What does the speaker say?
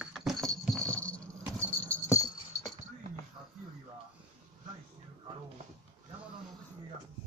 ついに勝頼は在州家老小山田信茂が。